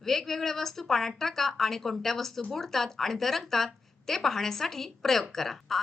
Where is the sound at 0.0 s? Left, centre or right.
Centre.